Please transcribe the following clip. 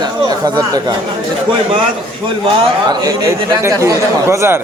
1000 টাকা। কই মাছ, শোল মাছ। আর এটা কি গজার?